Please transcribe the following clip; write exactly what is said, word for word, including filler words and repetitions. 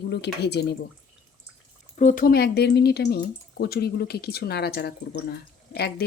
গুলোকে ভেজে নেব। প্রথম এক দেড় মিনিট আমি কচুরিগুলোকে কিছু নাড়াচাড়া করব না। এক।